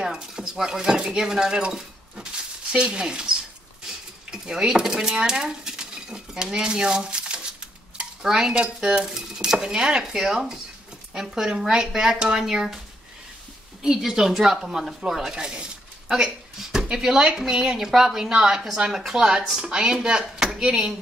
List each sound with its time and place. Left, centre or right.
0.0 s speech: centre
13.8 s speech: centre